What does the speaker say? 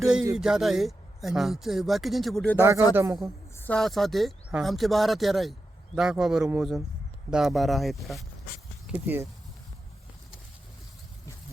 जादा आहे आणि बाकीच्यांचे फुटवे 10 दाखवता मग. 6-7 आहे. आमचे 12-13 आहे. दाखवा बरं मोजून, 10-12 आहेत का, किती आहेत?